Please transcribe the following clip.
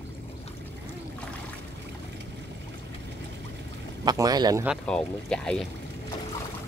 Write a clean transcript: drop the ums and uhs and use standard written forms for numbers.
Bắt máy lên hết hồn nó chạy.